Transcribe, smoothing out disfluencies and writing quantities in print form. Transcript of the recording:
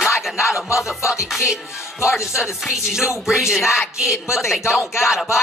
Like a not a motherfucking kitten. Largest of the species, new breed, you're not getting. But they don't got a body.